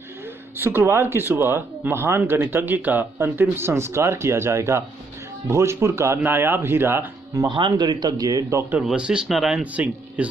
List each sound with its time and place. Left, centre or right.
0.6 s speech: right
7.4 s speech: right
8.8 s a man's voice: centre
9.6 s a man's voice: centre